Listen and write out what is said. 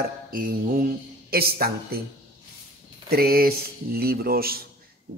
En un estante tres libros.